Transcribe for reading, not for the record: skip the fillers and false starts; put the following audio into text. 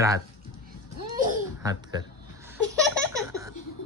हात हात कर.